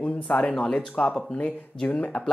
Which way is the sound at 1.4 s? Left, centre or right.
Left.